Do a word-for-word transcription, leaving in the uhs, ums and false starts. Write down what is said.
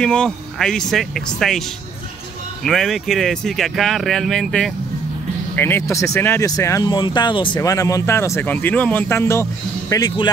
Ahí dice Stage nueve, quiere decir que acá realmente en estos escenarios se han montado, se van a montar o se continúan montando películas.